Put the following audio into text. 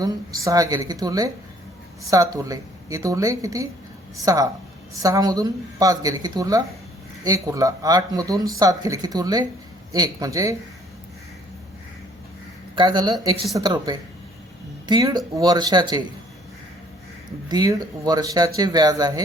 6 गेले, किती उरले? 7 उरले. इथं उरले किती? 6. 6मधून 5 गेले, किती उरला? 1 उरला. 8मधून 7 गेले, किती उरले? 1. म्हणजे काय झालं? 117 रुपये. 1.5 वर्षाचे व्याज आहे.